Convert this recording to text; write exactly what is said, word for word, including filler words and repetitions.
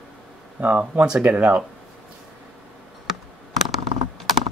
Uh, once I get it out.